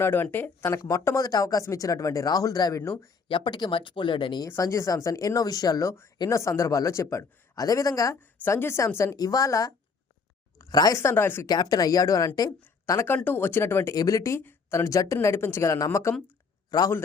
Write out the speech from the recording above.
అంటే తనకు మొట్టమొదటి అవకాశం ఇచ్చినటువంటి రాహుల్ ద్రావిడ్ను ఎప్పటికీ మర్చిపోలేడని సంజు శాంసన్ ఎన్నో విషయాల్లో ఎన్నో సందర్భాల్లో చెప్పాడు. అదేవిధంగా సంజు శాంసన్ ఇవాళ రాజస్థాన్ రాయల్స్కి కెప్టెన్ అయ్యాడు అని అంటే తనకంటూ వచ్చినటువంటి ఎబిలిటీ, తన జట్టును నడిపించగల నమ్మకం రాహుల్.